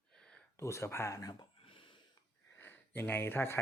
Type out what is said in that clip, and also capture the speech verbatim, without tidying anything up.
ตู้เสื้อผ้านะครับผม ยังไงถ้าใคร